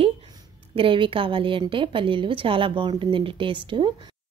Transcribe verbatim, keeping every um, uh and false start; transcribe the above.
Gravy కావాలి అంటే పల్లీలు చాలా బాగుంటుందండి టేస్ట్.